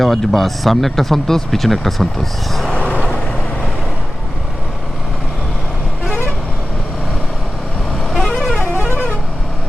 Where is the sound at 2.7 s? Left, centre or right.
Left.